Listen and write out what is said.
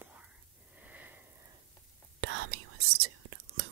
More. Tommy was soon.